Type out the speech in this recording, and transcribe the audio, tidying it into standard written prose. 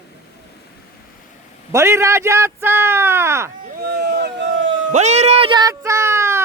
बळीराजाचा, बळीराजाचा.